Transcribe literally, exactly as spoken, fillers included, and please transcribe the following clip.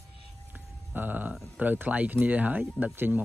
អឺត្រូវថ្លៃគ្នាហើយដឹកចេញមក។